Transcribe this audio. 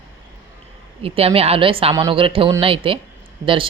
इथे आम्ही आलो आहे सामान वगैरे ठेवून ना इथे दर्शन.